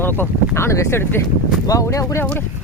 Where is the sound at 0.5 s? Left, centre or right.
Left.